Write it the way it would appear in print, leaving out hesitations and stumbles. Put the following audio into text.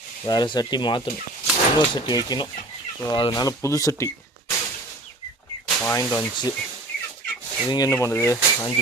வேறு சட்டி மாற்றணும், இன்னொரு சட்டி வைக்கணும். ஸோ அதனால் புது சட்டி வாங்கிட்டு வந்துச்சு. இதுங்க என்ன பண்ணுது? 5.